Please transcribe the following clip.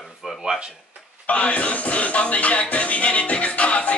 Having fun watching it. Off the yak, baby, anything is possible.